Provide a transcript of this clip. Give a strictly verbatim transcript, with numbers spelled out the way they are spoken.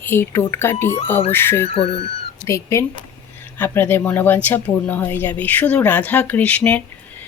এই টোটকাটি অবশ্যই করুন, দেখবেন আপনাদের মনোবাঞ্ছা পূর্ণ হয়ে যাবে। শুধু রাধা কৃষ্ণের।